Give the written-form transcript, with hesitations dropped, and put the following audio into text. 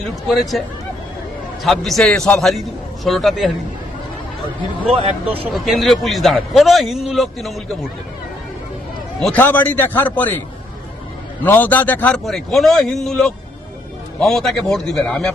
লুট করেছে, 26-এ সব হারিয়ে দিই, 16টাতে হারিয়ে দিই। দীর্ঘ এক দশক কেন্দ্রীয় পুলিশ দাঁড়াবে, কোনো হিন্দু লোক তৃণমূলকে ভোট দেবে না। মোথাবাড়ি দেখার পরে, নওদা দেখার পরে কোনো হিন্দু লোক মমতাকে ভোট দিবে না। আমি।